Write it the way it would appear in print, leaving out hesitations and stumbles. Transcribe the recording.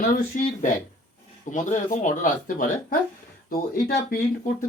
বেনারসির bag, তোমাদের এরকম order আসতে পারে। হ্যাঁ, তো এটা প্রিন্ট করতে।